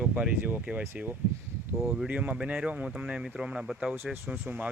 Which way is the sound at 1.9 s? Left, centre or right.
Centre.